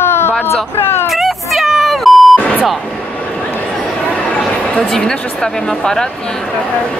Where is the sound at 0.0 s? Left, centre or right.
Left.